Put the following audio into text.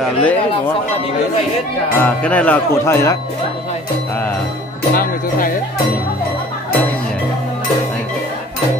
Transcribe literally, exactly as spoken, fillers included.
Lễ đúng không? À, cái này là của thầy đấy. À. Mang về cho thầy đấy. Ừ. Đấy, nhỉ. Đấy.